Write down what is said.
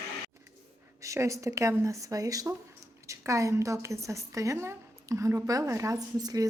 Щось таке в нас вийшло. Чекаємо, доки застине. Робили разом з Лізою.